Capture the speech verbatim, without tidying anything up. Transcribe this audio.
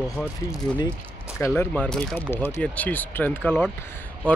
बहुत ही unique colour marble का, बहुत ही अच्छी स्ट्रेंथ का लॉट। और।